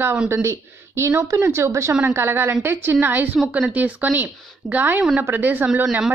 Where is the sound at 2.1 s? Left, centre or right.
Right.